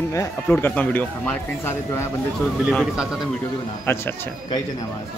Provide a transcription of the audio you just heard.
मैं अपलोड करता हूँ वीडियो। हमारे कई सारे जो है बंदे जो डिलीवरी के साथ साथ वीडियो भी बनाते हैं। अच्छा अच्छा, कई जने हमारे साथ।